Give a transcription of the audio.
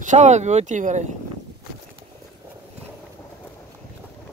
شوگ وتی برے۔